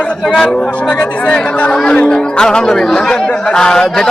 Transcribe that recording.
টাকা 500 টাকা দিছে, এটাতে আলহামদুলিল্লাহ। আলহামদুলিল্লাহ। যেটা।